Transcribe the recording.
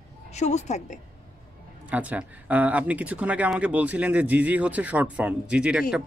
সবুজ থাকবে। আচ্ছা, আপনি কিছুক্ষণ আগে আমাকে বলছিলেন যে জিজি হচ্ছে শর্ট ফর্ম, জিজির একটা।